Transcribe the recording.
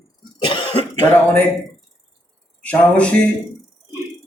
তারা অনেক সাহসী।